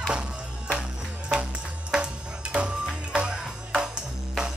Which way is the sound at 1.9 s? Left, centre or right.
Right.